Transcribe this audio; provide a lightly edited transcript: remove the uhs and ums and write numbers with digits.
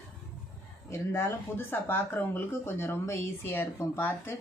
இருந்தாலும் புதுசாக பார்க்குறவங்களுக்கு கொஞ்சம் ரொம்ப ஈஸியாக இருக்கும். பார்த்து.